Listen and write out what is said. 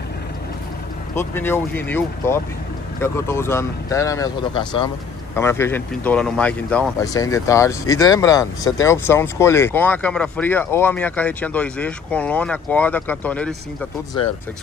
Tudo pneu Ginil, top, que é o que eu tô usando até nas minhas rodocaçamba. Câmara fria a gente pintou lá no Mike, então, vai ser em detalhes. E lembrando, você tem a opção de escolher com a câmara fria ou a minha carretinha dois eixos, com lona, corda, cantoneira e cinta, tudo zero. Você que